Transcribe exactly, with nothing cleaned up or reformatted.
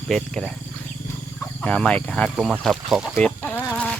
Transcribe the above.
เป็ดก็ได้ งาใหม่ก็หักลงมาทับคอกเป็ด